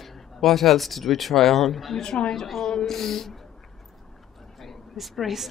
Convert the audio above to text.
What else did we try on? We tried on this bracelet.